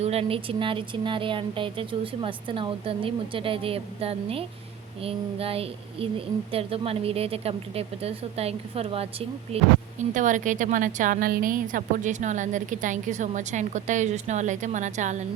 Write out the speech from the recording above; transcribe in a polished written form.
చూడండి, చిన్నారి చిన్నారి అంటే అయితే చూసి మస్తు నవ్వుతుంది, ముచ్చట అయితే చెప్తుంది. ఇంకా ఇది ఇంతటితో మన వీడియో అయితే కంప్లీట్ అయిపోతుంది. So thank you for watching. Please ఇంతవరకు అయితే మన ఛానల్ని సపోర్ట్ చేసిన వాళ్ళందరికీ thank you so much. And కొత్తగా చూసిన వాళ్ళైతే మన ఛానల్ని.